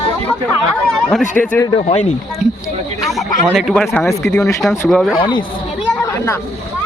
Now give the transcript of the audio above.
আমাদের স্টেজে হয়নি, আমাদের একটু পরে সাংস্কৃতিক অনুষ্ঠান শুরু হবে। না।